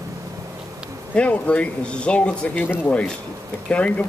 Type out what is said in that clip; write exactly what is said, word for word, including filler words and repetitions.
Heraldry is as old as the human race. The carrying of